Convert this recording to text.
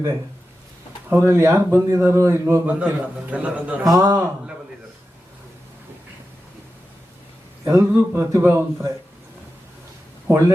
ಇದೆ. ಅವರಲ್ಲಿ ಯಾರು ಬಂದಿದಾರೋ ಇಲ್ವೋ ಗೊತ್ತಿಲ್ಲ. ಎಲ್ಲರೂ ಪ್ರತಿಭಾವಂತರೇ, ಒಳ್ಳೆ.